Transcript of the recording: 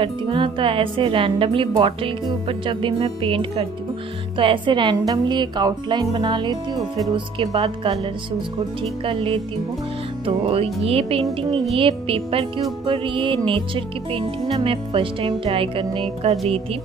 करती हूँ ना तो ऐसे रैंडमली बॉटल के ऊपर जब भी मैं पेंट करती हूँ तो ऐसे रैंडमली एक आउटलाइन बना लेती हूँ, फिर उसके बाद कलर से उसको ठीक कर लेती हूँ। तो ये पेंटिंग, ये पेपर के ऊपर ये नेचर की पेंटिंग ना मैं first time try कर रही थी।